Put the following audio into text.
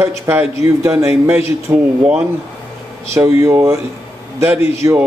Touchpad, you've done a measure tool 1, so that is your